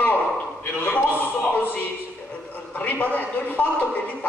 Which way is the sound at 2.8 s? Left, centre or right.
Left.